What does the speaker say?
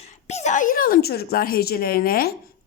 Bir de ayıralım çocuklar hecelerine.